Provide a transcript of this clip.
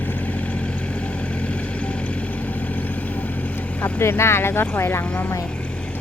ครับเดินหน้าแล้วก็ถอยหลังมาใหม่